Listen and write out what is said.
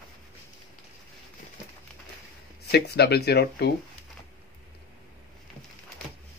6002.